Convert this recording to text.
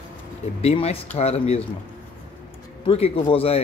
É bem mais clara mesmo, ó. Por que que eu vou usar